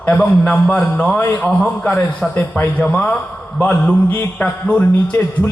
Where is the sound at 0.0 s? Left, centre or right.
Centre.